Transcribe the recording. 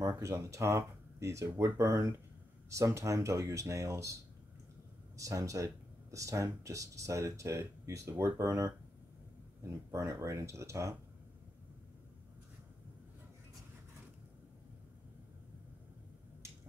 Markers on the top. These are wood burned. Sometimes I'll use nails. This time just decided to use the wood burner and burn it right into the top.